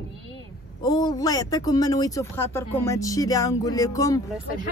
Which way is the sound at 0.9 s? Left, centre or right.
Centre.